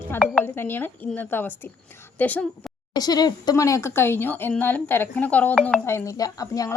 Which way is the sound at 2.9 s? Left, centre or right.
Left.